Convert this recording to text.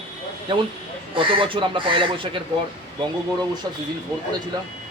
যেমন গত বছর আমরা পয়লা বৈশাখের পর বঙ্গগৌরব উৎসব সিজন 4 করেছিলাম।